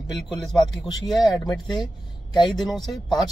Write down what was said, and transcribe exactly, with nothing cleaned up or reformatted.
बिल्कुल इस बात की खुशी है। एडमिट थे कई दिनों से, पाँच।